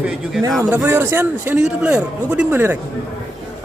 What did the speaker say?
Mais moom dafa yor seen YouTube la yor, doo ko dimbali rek.